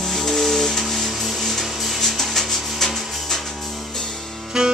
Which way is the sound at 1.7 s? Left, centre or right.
Centre.